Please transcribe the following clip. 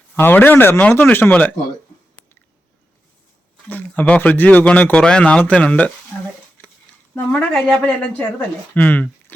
അവിടെയുണ്ട്, എറണാകുളത്തുണ്ട് ഇഷ്ടം പോലെ. അതെ. അപ്പൊ ഫ്രിഡ്ജിൽ വെക്കുവാണെങ്കിൽ കുറെ നാളത്തേനുണ്ട്. അതെ, നമ്മുടെ കരിയാപ്പിലെല്ലാം ചെറുതല്ലേ. ഉം.